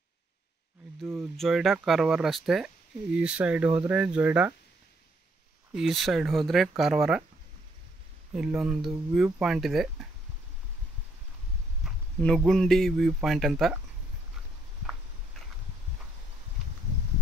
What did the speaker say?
ಇದು ಜೋಯಿಡಾ ಕಾರವಾರ ರಸ್ತೆ. ಈ ಸೈಡ್ ಹೋದರೆ ಜೋಯಿಡಾ, ಈ ಸೈಡ್ ಹೋದರೆ ಕಾರವಾರ. ಇಲ್ಲೊಂದು ವ್ಯೂ ಪಾಯಿಂಟ್ ಇದೆ, ನುಗುಂಡಿ ವ್ಯೂ ಪಾಯಿಂಟ್ ಅಂತ.